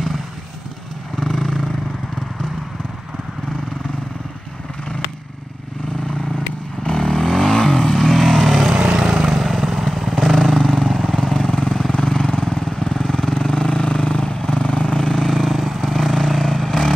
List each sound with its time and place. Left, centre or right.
1.2 s vehicle: centre
6.8 s vehicle: centre
8.9 s vehicle: right
9.2 s vehicle: centre
15.5 s vehicle: centre
15.8 s vehicle: centre